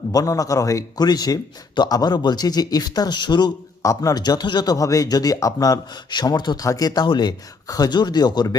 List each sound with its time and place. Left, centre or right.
0.1 s speech: left
3.8 s speech: left
4.2 s speech: left
6.2 s speech: left
6.7 s speech: left
7.1 s speech: left
7.7 s speech: left